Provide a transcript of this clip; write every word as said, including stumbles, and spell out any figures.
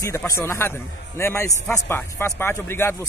Apaixonada, né? Mas faz parte, faz parte. Obrigado.